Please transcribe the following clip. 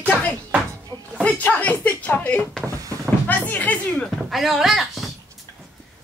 Carré. C'est carré, c'est carré. Vas-y, résume. Alors l'anarchie.